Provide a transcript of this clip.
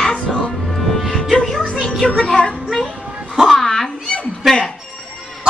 Castle. Do you think you could help me? Ah, you bet!